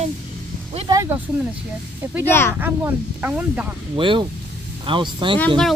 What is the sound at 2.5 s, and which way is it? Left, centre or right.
Speech, centre.